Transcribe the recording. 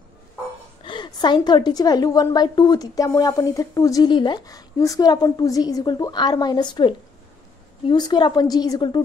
Sine 30ची value 1 by 2 होती, त्यामुळे आपण इथे 2g लिहिलं आहे. U square upon 2g is equal to r minus 12. U square upon g is equal to.